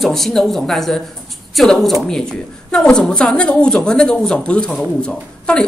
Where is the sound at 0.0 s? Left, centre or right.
Centre.